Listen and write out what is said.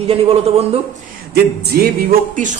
জানি বলতো বন্ধু? যে যে বিভক্তি।